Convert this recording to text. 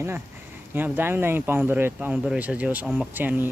यहाँ दामी दामी पाउँदो रहेछ जे होस् अम्बक चाहिँ। अनि।